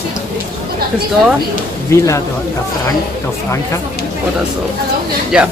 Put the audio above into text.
Das da? Vila da Franca. Oder so. Ja.